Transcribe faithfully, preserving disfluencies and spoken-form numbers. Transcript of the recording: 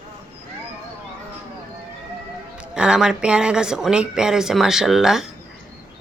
আর আমার পেয়ারা গাছে অনেক পেয়ারা হয়েছে মাশাল্লাহ।